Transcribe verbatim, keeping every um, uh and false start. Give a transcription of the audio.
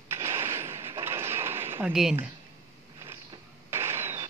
Again.